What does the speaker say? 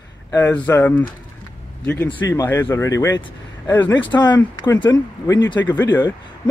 As you can see, my hair's already wet. As next time, Quinton, when you take a video,